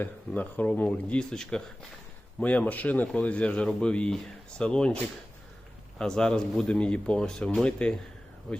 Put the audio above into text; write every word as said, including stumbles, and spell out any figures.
На хромових дісочках. Моя машина, колись я вже робив їй салончик, а зараз будемо її повністю мити.